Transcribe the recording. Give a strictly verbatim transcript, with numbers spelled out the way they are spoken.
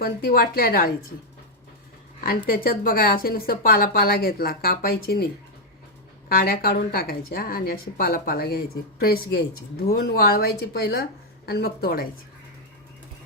पण ती वाटल्या डाळीची. आणि त्याच्यात बघा, असे नुसतं पाला पाला घेतला, कापायची नाही, काड्या काढून टाकायच्या आणि अशी पाला पाला घ्यायची, फ्रेश घ्यायची, धुवून वाळवायची पहिलं आणि मग तोडायची.